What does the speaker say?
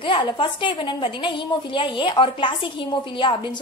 அதுல first type என்னன்னு பாத்தீங்கன்னா haemophilia A or classic haemophilia அப்படின்னு.